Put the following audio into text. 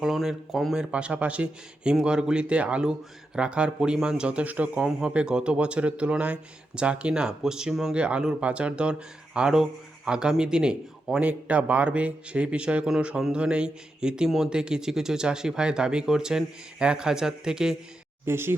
ফলনের কমের পাশাপাশি হিমঘরগুলিতে আলু রাখার পরিমাণ যথেষ্ট কম হবে গত বছরের তুলনায়, যা কিনা পশ্চিমবঙ্গে আলুর বাজার দর আরও আগামী দিনে অনেকটা বাড়বে সেই বিষয়ে কোনো সন্দেহ নেই। ইতিমধ্যে কিছু কিছু চাষি ভাই দাবি করছেন 1000 থেকে বেশি।